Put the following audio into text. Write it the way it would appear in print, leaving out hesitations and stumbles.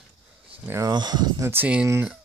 So now that's in.